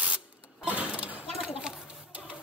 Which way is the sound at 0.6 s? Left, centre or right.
Right.